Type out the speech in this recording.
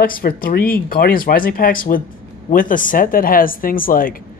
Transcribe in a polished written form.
For 3 Guardians Rising packs with a set that has things like